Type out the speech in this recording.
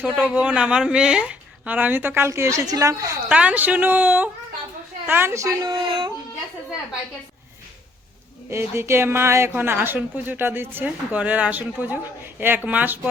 ছোট বোন, আমার মেয়ে, আর আমি তো কালকে এসেছিলাম। তান শুনু, তান শুনু। এদিকে মা এখন আসন পুজোটা দিচ্ছে, ঘরের আসন পুজো। এক মাস পর।